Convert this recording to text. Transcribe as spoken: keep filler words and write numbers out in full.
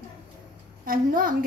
And now I'm